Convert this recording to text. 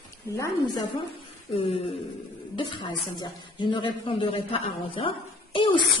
Là, nous avons deux phrases, c'est-à-dire je ne répondrai pas à Rosa et aussi.